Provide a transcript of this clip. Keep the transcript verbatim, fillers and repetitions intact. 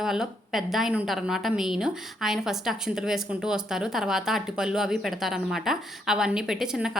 వాళ్ళు పెద్ద ఆయన ఉంటారనమాట మెయిన్. ఆయన ఫస్ట్ అక్షింతలు వేసుకుంటూ వస్తారు. తర్వాత అరటిపళ్ళు అవి పెడతారనమాట. అవన్నీ పెట్టి చిన్న.